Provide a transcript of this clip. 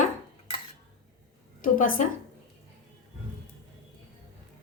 तूप असं.